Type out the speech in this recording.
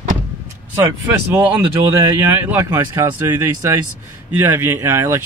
So first of all, on the door there, you know, like most cars do these days, you do have your